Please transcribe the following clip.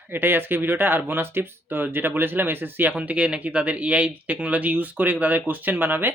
এটাই আজকে ভিডিওটা। আর বোনাস টিপস, তো যেটা বলেছিলাম, এসএসসি এখন থেকে নাকি তাদের AI technology use করে তাদের কোশ্চেন বানাবে।